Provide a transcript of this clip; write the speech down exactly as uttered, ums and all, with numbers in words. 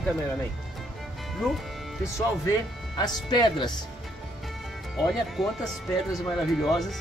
Cameraman, pro pessoal ver as pedras. Olha quantas pedras maravilhosas.